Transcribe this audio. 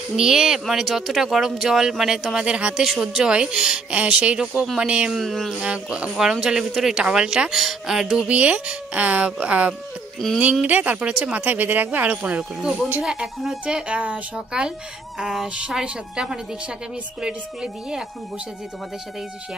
নিয়ে মানে যতটা গরম জল মানে তোমাদের হাতে সহ্য হয় সেই রকম মানে গরম জলের ভিতরে ওই টাওয়ালটা ডুবিয়ে নিংড়ে তারপর হচ্ছে মাথায় বেঁধে রাখবে আরও 15-20 মিনিট। তো বন্ধুরা এখন হচ্ছে সকাল 7:30, মানে দীক্ষাকে আমি স্কুলে দিয়ে এখন বসেছি তোমাদের সাথে কিছু শেয়ার।